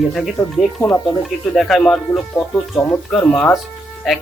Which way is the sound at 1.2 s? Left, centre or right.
Centre.